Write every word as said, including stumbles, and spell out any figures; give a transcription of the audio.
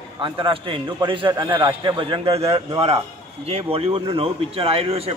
આંતરરાષ્ટ્રીય હિન્દુ પરિષદ અને રાષ્ટ્રીય બજરંગ દળ દ્વારા જે બોલિવૂડનું નવું પિક્ચર આવી રહ્યું છે.